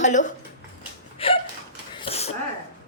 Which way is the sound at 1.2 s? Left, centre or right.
Centre.